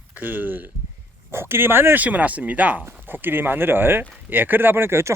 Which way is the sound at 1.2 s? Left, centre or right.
Right.